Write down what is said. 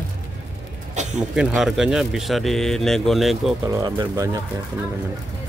Mungkin harganya bisa dinego-nego kalau ambil banyak ya teman-teman.